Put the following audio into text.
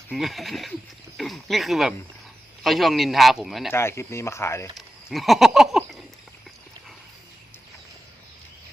นี่คือแบบเขาช่วงนินทาผมแล้วเนี่ย ใช่ คลิปนี้มาขายเลย